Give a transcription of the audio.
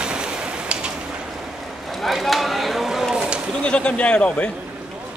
Vedo che xe cambià le robe?